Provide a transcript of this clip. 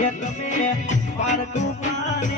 તમે પારકું.